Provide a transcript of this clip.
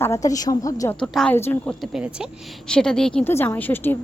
তাড়াতাড়ি সম্ভব যতটা আয়োজন করতে পেরেছে সেটা দিয়ে কিন্তু জামাই ষষ্ঠী।